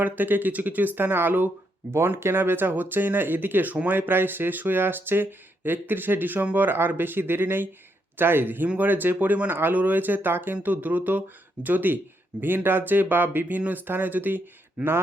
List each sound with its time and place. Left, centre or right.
0.0 s speech: right